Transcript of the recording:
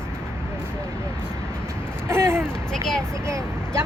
Sige, sige. Diyan.